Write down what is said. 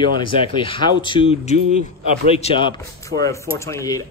On exactly how to do a brake job for a 428.